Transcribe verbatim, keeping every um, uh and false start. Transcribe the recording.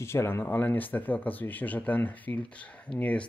No ale niestety okazuje się, że ten filtr nie jest.